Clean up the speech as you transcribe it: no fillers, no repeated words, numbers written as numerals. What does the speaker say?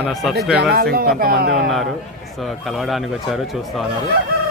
మన సబ్స్క్రైబర్స్ ఇంకొంతమంది ఉన్నారు, సో కలవడానికి వచ్చారు, చూస్తా ఉన్నారు.